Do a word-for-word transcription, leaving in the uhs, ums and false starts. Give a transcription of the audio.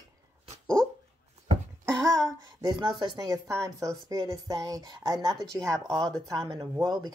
Ooh. Uh-huh. There's no such thing as time. So Spirit is saying, uh, not that you have all the time in the world, because